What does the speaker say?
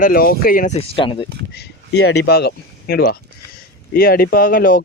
ഇവിടെ ലോക്ക് ചെയ്യുന്ന സിസ്റ്റമാണിത്. ഈ അടിഭാഗം ഇങ്ങോട്ട് വാ, ഈ അടിഭാഗം ലോക്ക്.